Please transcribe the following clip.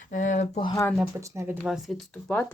Погане почне від вас відступати.